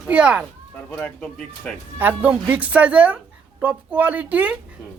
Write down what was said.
Pair. তারপরে একদম big size. একদম বিগ সাইজের টপ কোয়ালিটি।